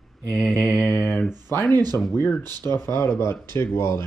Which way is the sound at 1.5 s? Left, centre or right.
Left.